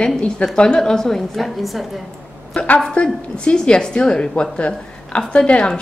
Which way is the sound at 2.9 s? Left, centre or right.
Left.